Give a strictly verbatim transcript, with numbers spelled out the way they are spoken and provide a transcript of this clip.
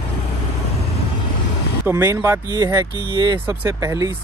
तो मेन बात ये है कि ये सबसे पहली।